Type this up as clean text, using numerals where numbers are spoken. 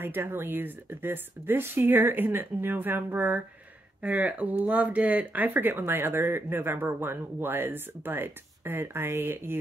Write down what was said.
I definitely used this this year in November. I loved it. I forget what my other November one was, but I